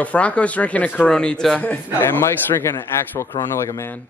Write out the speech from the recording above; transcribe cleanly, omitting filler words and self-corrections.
Franco's drinking a Coronita, and Mike's drinking an actual Corona like a man.